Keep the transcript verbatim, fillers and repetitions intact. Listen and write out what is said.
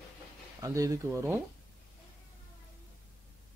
அந்த இதுக்கு வரும்.